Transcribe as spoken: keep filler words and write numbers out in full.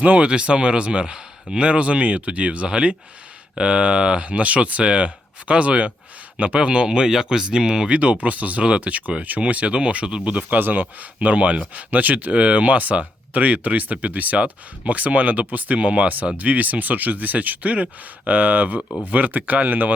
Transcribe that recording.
Знову той самий розмір. Не розумію тоді взагалі, е, на що це вказує. Напевно, ми якось знімемо відео просто з рулеточкою. Чомусь я думав, що тут буде вказано нормально. Значить, е, маса три тисячі триста п'ятдесят, максимально допустима маса дві тисячі вісімсот шістдесят чотири, е, в- вертикальне.